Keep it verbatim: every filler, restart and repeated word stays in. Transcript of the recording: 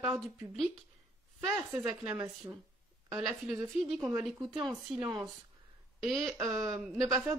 Part du public faire ses acclamations. Euh, la philosophie dit qu'on doit l'écouter en silence et euh, ne pas faire.